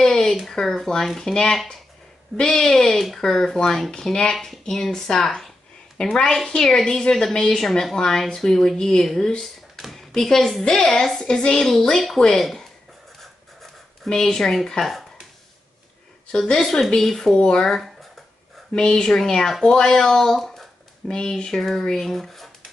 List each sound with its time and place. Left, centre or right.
0.0 s a sound: centre
0.5 s a woman's voice: centre
14.0 s a woman's voice: centre
16.3 s a woman's voice: centre
17.4 s a woman's voice: centre
17.6 s speech: centre
18.8 s a woman's voice: centre
21.1 s a woman's voice: centre